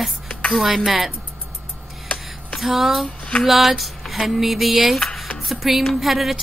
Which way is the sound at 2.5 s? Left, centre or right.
Centre.